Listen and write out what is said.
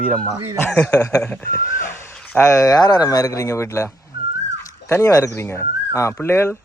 வீரம்மா. யார் யாரம்மா இருக்கிறீங்க வீட்டில்? தனியாக இருக்கிறீங்க? பிள்ளைகள்?